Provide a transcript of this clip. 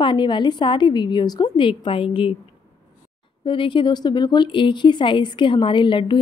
आने वाले सारे वीडियोस को देख पाएंगे। तो देखिए दोस्तों, बिल्कुल एक ही साइज़ के हमारे लड्डू।